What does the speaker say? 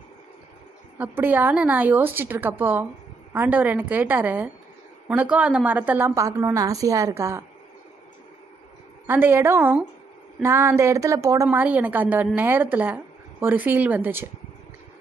அப்படியான்னு நான் யோசிச்சுட்டு இருக்கப்போ ஆண்டவர் எனக்கு கேட்டார், உனக்கும் அந்த மரத்தெல்லாம் பார்க்கணுன்னு ஆசையாக இருக்கா? அந்த இடம், நான் அந்த இடத்துல போன மாதிரி எனக்கு அந்த நேரத்தில் ஒரு ஃபீல் வந்துச்சு.